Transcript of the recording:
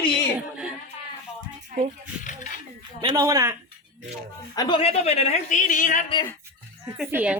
ดี แม่นบ่หัวหน้า อันพวกเฮ็ดบ่เป็นอันแฮงตีดีครับเนี่ย เสียง